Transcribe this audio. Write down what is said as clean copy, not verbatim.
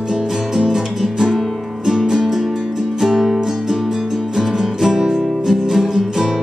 (no speech)